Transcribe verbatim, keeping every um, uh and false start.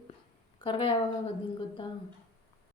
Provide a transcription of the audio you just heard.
ಕರಗ ಯಾವಾಗ ಆಗೋದು ನಿಂಗೆ ಗೊತ್ತಾ?